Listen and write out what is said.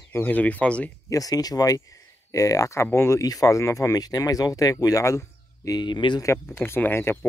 Eu resolvi fazer e assim a gente vai acabando e fazendo novamente, né? Mas volta ter cuidado, e mesmo que o consumo da gente é pouco.